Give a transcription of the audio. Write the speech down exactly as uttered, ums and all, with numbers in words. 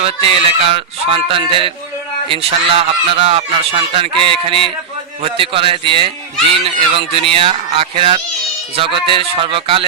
এলাকার সন্তানদের ইনশাল্লাহ আপনারা আপনার সন্তানকে এখানে ভর্তি করায় দিয়ে দিন এবং দুনিয়া আখেরাত জগতের সর্বকাল।